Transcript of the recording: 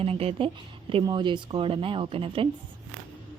అయితే రిమూవ్ చేసుకోవడమే. ఓకేనా ఫ్రెండ్స్.